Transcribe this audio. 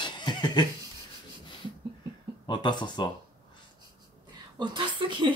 어디다 썼어? 어디다 쓰긴.